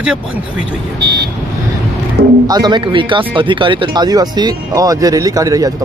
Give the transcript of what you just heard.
જે બંધ થવી જોઈએ. આ તમે એક વિકાસ અધિકારી આદિવાસી જે રેલી કાઢી રહ્યા છો.